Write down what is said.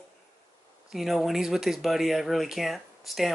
You know, when he's with his buddy, I really can't stand.